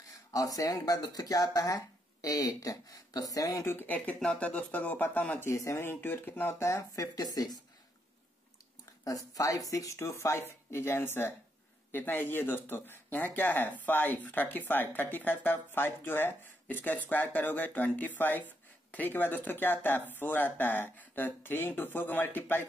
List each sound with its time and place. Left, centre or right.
0.3 s speech: left
3.8 s speech: left
5.4 s speech: left
5.9 s speech: left
6.6 s speech: left
9.0 s speech: left